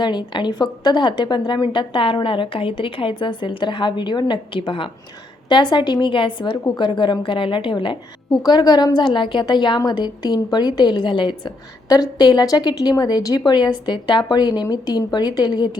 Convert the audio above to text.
आणि फक्त 10 ते 15 मिनिटात तयार होणारं काहीतरी खायचं असेल तर हा व्हिडिओ नक्की पहा. त्यासाठी मी गॅसवर कुकर गरम करायला ठेवला आहे. कुकर गरम झाला की आता यामध्ये 3 पळी तेल घालायचं. तर तेलाच्या किटलीमध्ये जी पळी असते त्या पळीने मी 3 पळी तेल घेतले.